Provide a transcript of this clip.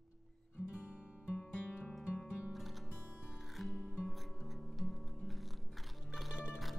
(no speech)